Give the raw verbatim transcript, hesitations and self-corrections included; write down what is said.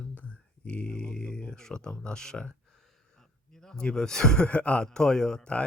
І що там в нас ще? Ніби все. А, Toyo.